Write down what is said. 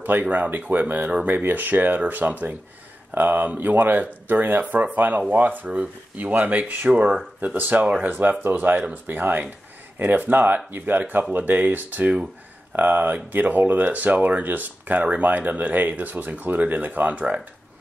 Playground equipment, or maybe a shed or something. You want to, during that final walkthrough, you want to make sure that the seller has left those items behind. And if not, you've got a couple of days to get a hold of that seller and just kind of remind them that, hey, this was included in the contract.